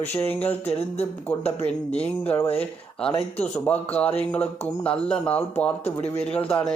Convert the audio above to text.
விஷயங்கள் தெரிந்து கொண்ட பின் நீங்களே அனைத்து சுப காரியங்களுக்கும் நல்ல நாள் பார்த்து விடுவீர்கள் தானே.